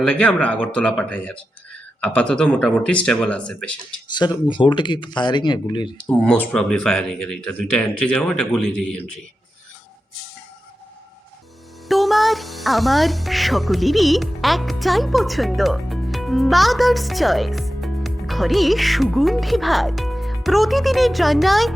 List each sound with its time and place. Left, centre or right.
0.1 s speech: centre
4.1 s speech: centre
6.2 s speech: centre
11.9 s speech: centre